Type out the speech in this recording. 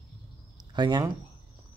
Hơi ngắn.